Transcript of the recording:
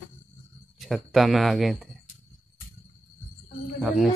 छत्ता में आ गए थे। अपने।